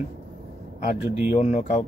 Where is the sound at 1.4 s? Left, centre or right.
Left.